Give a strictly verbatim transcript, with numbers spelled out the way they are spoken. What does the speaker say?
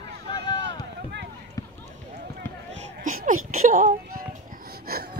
Oh my gosh.